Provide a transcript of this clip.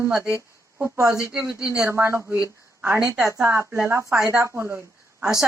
मध्ये खूप पॉझिटिव्हिटी निर्माण होईल आणि त्याचा आपल्याला फायदा पण होईल. अशा.